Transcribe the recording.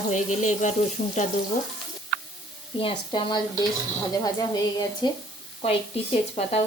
হয়ে গেলে এবার রসুনটা দেবো। পেঁয়াজটা আমার বেশ ভাজা ভাজা হয়ে গেছে। কয়েকটি তেজপাতাও।